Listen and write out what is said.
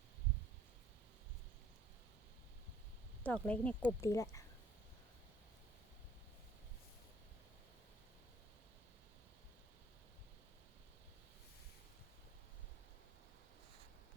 ดอกเล็กเนี่ยกรุบดีแหละ